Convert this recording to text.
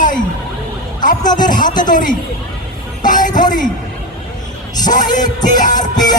আপনাদের হাতে ধরি, পায়ে ধরি, শহীদ জিয়ার।